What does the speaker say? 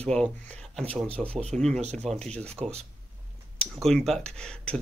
Well, and so on and so forth. So numerous advantages, of course. Going back to